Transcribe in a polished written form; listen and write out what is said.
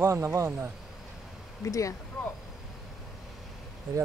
Ванна, ванна. Где?